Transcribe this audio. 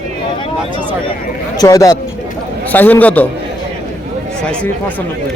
6 দাঁত। চাইছেন কত?